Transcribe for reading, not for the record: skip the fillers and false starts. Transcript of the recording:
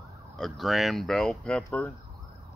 A grand bell pepper.